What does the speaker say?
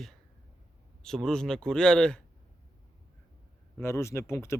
Są różne kuriery na różne punkty.